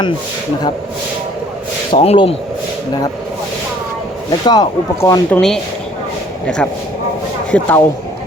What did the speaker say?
นะครับ สองลมนะครับ แล้วก็อุปกรณ์ตรงนี้ นะครับ คือเตา